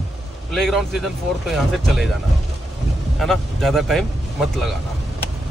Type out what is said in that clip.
Playground season 4 तो यहाँ से चले जाना है ना, ज़्यादा टाइम मत लगाना।